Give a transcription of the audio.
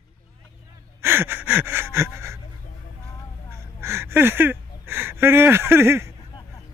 अरे अरे।